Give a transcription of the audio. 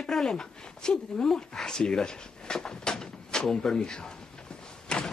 Hay problema. Siéntate, mi amor. Sí, gracias. Con permiso.